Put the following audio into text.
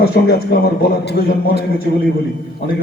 সঙ্গে আজকাল আমার বলার প্রয়োজন মনে হয়ে গেছে বলেই বলি। অনেক।